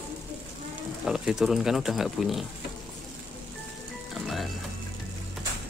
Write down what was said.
Kalau diturunkan udah nggak bunyi, aman.